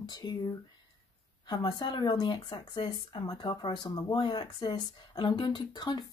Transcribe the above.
To have my salary on the x-axis and my car price on the y-axis, and I'm going to kind of